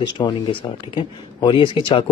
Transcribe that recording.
Stoning के साथ, ठीक है। और ये इसकी चाकू।